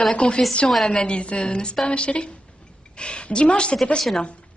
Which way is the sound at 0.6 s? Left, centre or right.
Left.